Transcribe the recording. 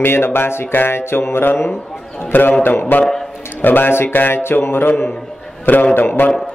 មានឧបាសិកាជុំរុនព្រមទាំងបុត្រ ឧបាសិកាជុំរុនព្រមទាំងបុត្រ។